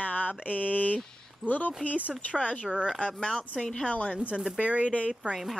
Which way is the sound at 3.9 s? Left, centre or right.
Left.